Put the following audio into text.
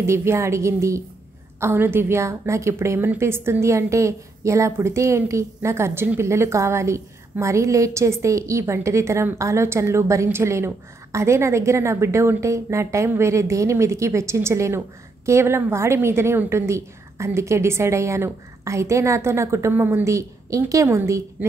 దివ్య అడిగింది. అవును దివ్య, నాకు ఇప్పుడు ఏమనిపిస్తుంది అంటే ఎలా పుడితే ఏంటి, నాకు అర్జున్ పిల్లలు కావాలి. మరీ లేట్ చేస్తే ఈ ఒంటరితనం ఆలోచనలు భరించలేను. అదే నా దగ్గర నా బిడ్డ ఉంటే నా టైం వేరే దేని మీదకి వెచ్చించలేను, కేవలం వాడి మీదనే ఉంటుంది. అందుకే డిసైడ్ అయ్యాను. అయితే నాతో నా కుటుంబం ఉంది, ఇంకేముంది.